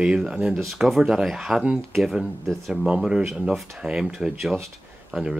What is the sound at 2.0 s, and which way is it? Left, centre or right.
Speech, centre.